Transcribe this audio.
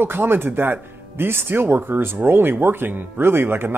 Commented that these steelworkers were only working really like a